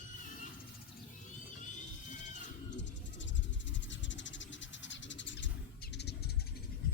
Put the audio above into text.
(no speech)